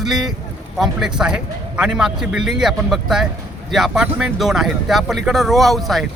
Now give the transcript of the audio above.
Complex आहे आणि मागची बिल्डिंग आपण बघताय, जे अपार्टमेंट दोन आहेत, त्या पलीकडं रो हाऊस आहेत.